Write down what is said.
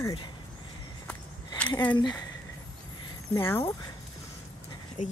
And now, a